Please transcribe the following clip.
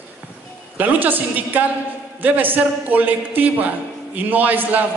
La lucha sindical debe ser colectiva y no aislada.